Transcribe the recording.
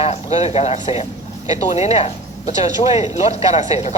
ก็คือการอักเสบไอตัวนี้เนี่ยมันจะช่วยลดการอักเสบแล้วก็